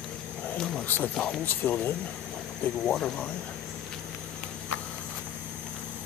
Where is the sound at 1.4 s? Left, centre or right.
Left.